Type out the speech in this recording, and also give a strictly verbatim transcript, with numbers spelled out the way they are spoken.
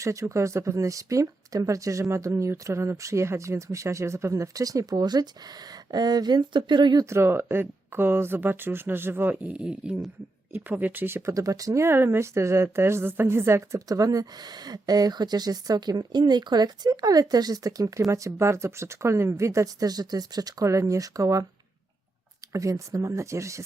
Przyjaciółka już zapewne śpi, tym bardziej, że ma do mnie jutro rano przyjechać, więc musiała się zapewne wcześniej położyć, e, więc dopiero jutro e, go zobaczy już na żywo i, i, i, i powie, czy jej się podoba, czy nie, ale myślę, że też zostanie zaakceptowany, e, chociaż jest w całkiem innej kolekcji, ale też jest w takim klimacie bardzo przedszkolnym. Widać też, że to jest przedszkole, nie szkoła, więc no mam nadzieję, że się